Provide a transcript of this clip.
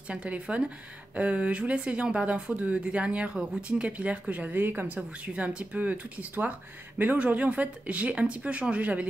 Tient le téléphone. Je vous laisse les liens en barre d'infos des dernières routines capillaires que j'avais, comme ça vous suivez un petit peu toute l'histoire. Mais là aujourd'hui en fait j'ai un petit peu changé, j'avais